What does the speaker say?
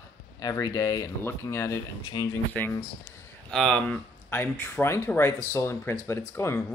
Every day and looking at it and changing things. I'm trying to write The Sollan Prince, but it's going